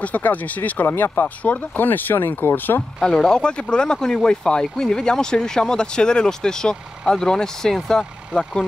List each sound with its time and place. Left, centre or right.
0.0 s speech: left
3.0 s speech: centre